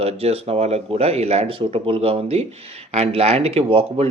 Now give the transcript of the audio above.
Search చేస్తున్న వాళ్ళకి కూడా ఈ ల్యాండ్ సూటబుల్గా ఉంది. అండ్ ల్యాండ్కి వాకబుల్.